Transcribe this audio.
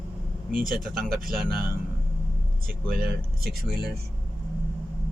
Minsan tatanggap sila ng six wheelers.